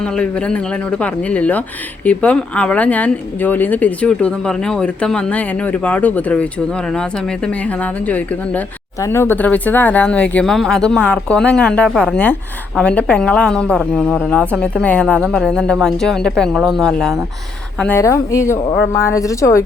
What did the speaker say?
എന്നുള്ള വിവരം നിങ്ങളെന്നോട് പറഞ്ഞില്ലല്ലോ. ഇപ്പം അവളെ ഞാൻ ജോലിയിൽ നിന്ന് പിരിച്ചു വിട്ടു എന്നും പറഞ്ഞു ഒരുത്തൻ വന്ന് എന്നെ ഒരുപാട് ഉപദ്രവിച്ചു എന്ന് പറയുന്നു. ആ സമയത്ത് മേഘനാഥൻ ചോദിക്കുന്നുണ്ട്, തന്നെ ഉപദ്രവിച്ചത് ആരാന്ന് ചോദിക്കുമ്പം അത് മാർക്കോന്നെങ്ങാണ്ടാ പറഞ്ഞ് അവന്റെ പെങ്ങളാണെന്നും പറഞ്ഞു എന്ന് പറയുന്നു. ആ സമയത്ത് മേഘനാഥൻ പറയുന്നുണ്ട്, മഞ്ജു അവന്റെ പെങ്ങളൊന്നും അല്ലാന്ന്. അന്നേരം ഈ മാനേജർ.